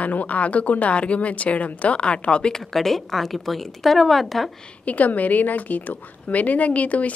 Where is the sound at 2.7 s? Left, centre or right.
Centre.